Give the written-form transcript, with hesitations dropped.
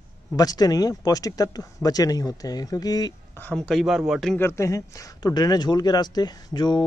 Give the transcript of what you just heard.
बचते नहीं हैं, पौष्टिक तत्व बचे नहीं होते हैं। क्योंकि हम कई बार वाटरिंग करते हैं तो ड्रेनेज होल के रास्ते जो